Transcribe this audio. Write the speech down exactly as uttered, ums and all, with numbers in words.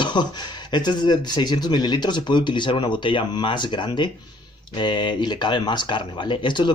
Este es de seiscientos mililitros, se puede utilizar una botella más grande, eh, y le cabe más carne, ¿vale? Esto es lo